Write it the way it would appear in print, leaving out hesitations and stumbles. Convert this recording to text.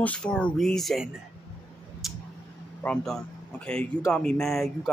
For a reason. Bro, I'm done. Okay, you got me mad. You got